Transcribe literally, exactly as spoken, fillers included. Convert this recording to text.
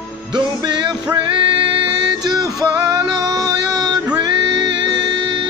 Don't be afraid to follow your dreams.